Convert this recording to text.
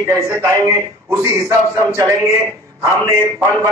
जैसे कहेंगे उसी हिसाब से हम चलेंगे। हमने एक फंड।